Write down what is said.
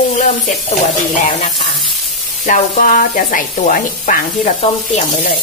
กุ้งเริ่มเซ็ตตัวดีแล้วนะคะ เราก็จะใส่ตัวเห็ดฟางที่เราต้มเตรียมไว้เลย